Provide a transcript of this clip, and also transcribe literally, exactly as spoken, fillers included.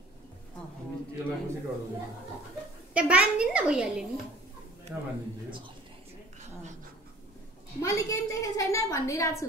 यसलाई कसरी अटाउने? त्यहाँ बाँधिदिनु न, भइहाल्यो नि। कहाँ बाँधिदिन्छ यो? मैले केही देखेको छैन भनिदिइरहेको छु।